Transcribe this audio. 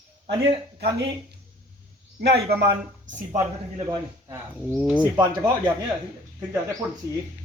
อันนี้คันนี้ น่าอยู่ประมาณ10 วันก็ถึงจะเรียบร้อยนี่ โอ้ 10 วันเฉพาะอย่างนี้ถึงจะได้พ่นสี